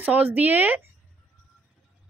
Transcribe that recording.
Sauce দিয়ে।